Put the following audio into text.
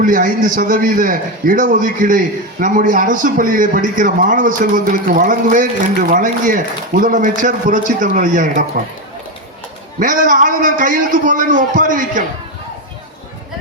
5% இடஒதுக்கீடை நம்முடைய அரசு பள்ளியிலே படிக்கிற மாணவ செல்வங்களுக்கு வழங்குவேன் என்று வழங்கிய முதலமைச்சர் புரட்சி தமிழர் ஐயா எடப்பாடி. மேதக ஆளுநர் கையெழுத்து போலன்னு ஒப்பாரி வைக்கலாம்.